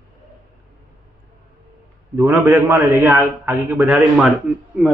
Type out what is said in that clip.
दोनों ब्रेक मारे, लेकिन आगे के बधारे मार।